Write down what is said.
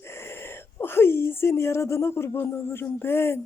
Ay, seni yaradana kurban olurum ben.